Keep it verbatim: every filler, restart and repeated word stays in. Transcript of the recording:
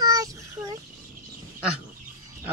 อ่ะ